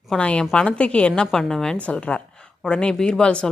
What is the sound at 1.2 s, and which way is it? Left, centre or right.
Speech, centre.